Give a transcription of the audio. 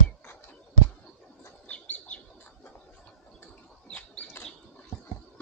(no speech)